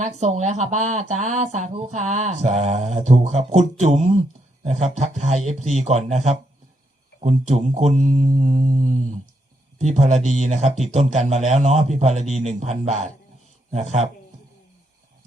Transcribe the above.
นักส่งแล้วค่ะป้าจ้าสาธุค่ะ สาธุครับ คุณจุ๋มนะครับ ทักทาย FC ก่อนนะครับ คุณจุ๋มคุณ พี่พรดีนะครับ ติดต้นกันมาแล้วเนาะพี่พรดี1,000 บาท นะครับ